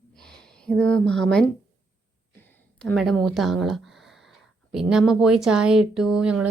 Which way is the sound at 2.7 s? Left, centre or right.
Centre.